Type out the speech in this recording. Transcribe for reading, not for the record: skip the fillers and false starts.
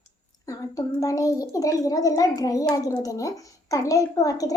ತುಂಬಾ ಇದರಲ್ಲಿ ಇರೋದೆಲ್ಲ ಡ್ರೈ ಆಗಿರೋದೇನೆ. ಕಡಲೆ ಹಿಟ್ಟು ಹಾಕಿದರೆ.